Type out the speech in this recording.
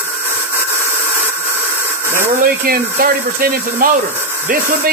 Now we're leaking 30% into the motor. This would be